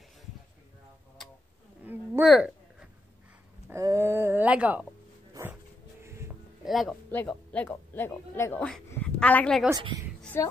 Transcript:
Brr. Lego. Lego, Lego, Lego, Lego, Lego. I like Legos. So.